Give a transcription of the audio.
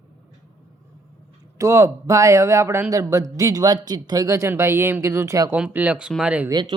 તો ભાઈ, હવે આપણે અંદર બધી જ વાતચીત થઈ ગઈ છે ને ભાઈ, એમ કીધું છે આ કોમ્પ્લેક્સ મારે વેચવું.